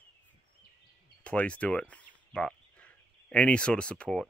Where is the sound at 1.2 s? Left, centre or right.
Left.